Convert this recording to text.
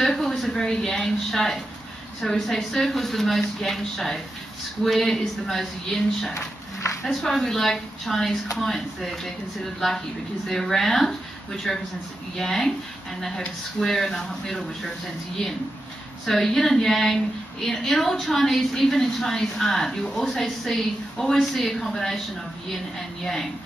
Circle is a very yang shape. So we say circle is the most yang shape, square is the most yin shape. That's why we like Chinese coins. They're considered lucky because they're round, which represents yang, and they have a square in the middle, which represents yin. So yin and yang, in all Chinese, even in Chinese art, you will also always see a combination of yin and yang.